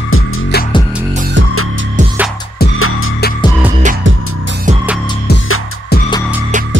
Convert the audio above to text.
(no speech)